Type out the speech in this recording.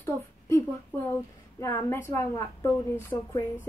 Stuff, people, world. Now I mess around with like building stuff, creating.